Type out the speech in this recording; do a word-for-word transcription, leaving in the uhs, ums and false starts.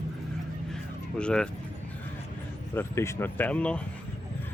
Вже практично темно.